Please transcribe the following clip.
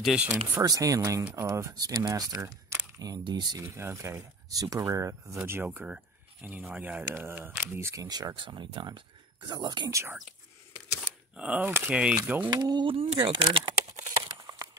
Edition, first handling of Spin Master and DC. Okay, super rare, the Joker. And you know I got these King Shark so many times because I love King Shark. Okay, Golden Joker.